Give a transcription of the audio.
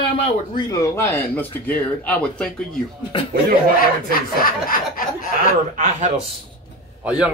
Time I would read a line, Mr. Garrett, I would think of you. Well, you know what? Let me tell you something. I had a young